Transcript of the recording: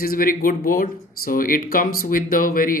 This is a very good board. So it comes with the very